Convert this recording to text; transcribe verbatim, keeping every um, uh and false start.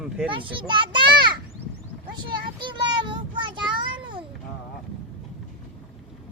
ફેરવી પછી દાદા, પછી હાથીમાં મૂકવા જવાનું. હા હા.